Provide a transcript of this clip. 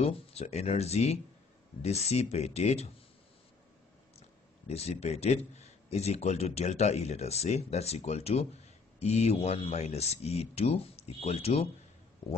So energy dissipated is equal to delta E, let us say, that's equal to E1 minus E2 equal to